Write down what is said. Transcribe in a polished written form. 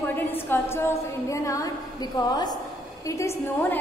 Important sculpture of Indian art because it is known.